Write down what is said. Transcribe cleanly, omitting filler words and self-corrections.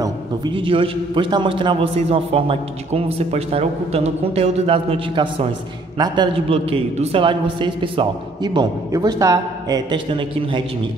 No vídeo de hoje vou estar mostrando a vocês uma forma de como você pode estar ocultando o conteúdo das notificações na tela de bloqueio do celular de vocês, pessoal. E bom, eu vou estar testando aqui no Redmi.